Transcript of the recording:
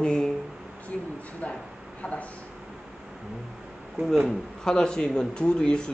Give 주다 하다시. 그러면 하다시면 do도 일 수.